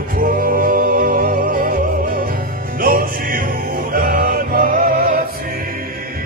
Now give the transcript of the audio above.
Noći u Dalmaciji.